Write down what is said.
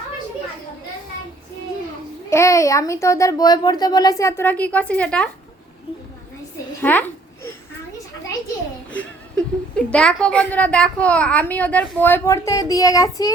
এই আমি তো ওদের বই পড়তে বলেছি, আর তোরা কি করছিস এটা? হ্যাঁ দেখো বন্ধুরা দেখো, আমি ওদের বই পড়তে দিয়ে গেছি।